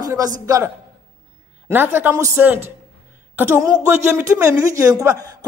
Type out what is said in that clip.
Ne baziggala, n'ateekamu ssente. Kati omuggo gyemitima emibi gyenkuba.